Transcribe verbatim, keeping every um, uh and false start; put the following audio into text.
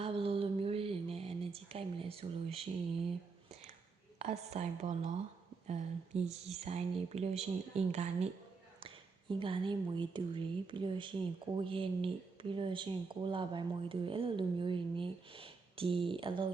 ဘယ်လိုလူမျိုးတွေနဲ့ energy ကိုက်မလဲဆိုလို့ရှိရင် earth sign ပေါ့နော်အဲမြေကြီး sign နေပြီးလို့ရှိရင်အင်္ဂါနေ့အင်္ဂါနေ့မွေးသူတွေပြီးလို့ရှိရင်ကိုးရက်နေ့ပြီးလို့ရှိရင်ကိုးလပိုင်းမွေးသူတွေအဲ့လိုလူမျိုးတွေနဲ့ဒီအလုပ်။